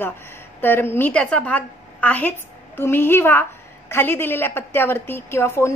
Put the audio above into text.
तर मी त्याचा भाग आहेच, तुम्हीही व्हा. खाली दिलेल्या पत्त्यावरती किंवा फोन.